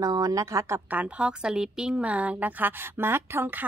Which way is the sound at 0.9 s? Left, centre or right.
Right.